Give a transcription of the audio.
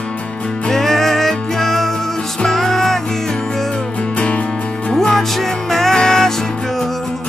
There goes my hero, watch him as he goes.